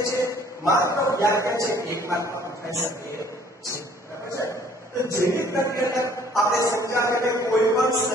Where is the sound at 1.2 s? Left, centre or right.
Left.